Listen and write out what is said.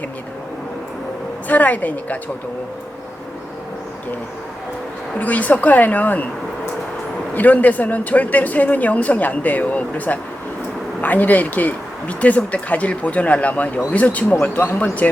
됩니다. 살아야 되니까 저도. 이게. 그리고 이 석화에는 이런 데서는 절대로 새눈이 형성이 안 돼요. 그래서 만일에 이렇게 밑에서부터 가지를 보존하려면 여기서 주먹을 또 한번.